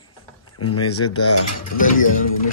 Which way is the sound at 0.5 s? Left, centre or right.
Left.